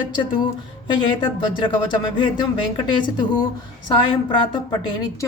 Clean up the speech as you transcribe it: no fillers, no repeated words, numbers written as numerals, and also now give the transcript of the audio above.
గచ్చతు. య ఏతద్వజ్రకవచమభేద్యం వెంకటేశితుః సాయం ప్రాతః పఠే నిత్యం.